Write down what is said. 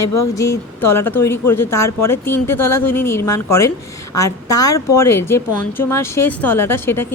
আইবক যেই তলাটা তৈরি করেছে তারপরে তিনটে তলা তিনি নির্মাণ করেন, আর তারপরের যে পঞ্চম আর শেষ তলাটা সেটা।